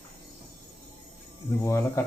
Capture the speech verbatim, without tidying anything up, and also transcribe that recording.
ഇതുപോലെ.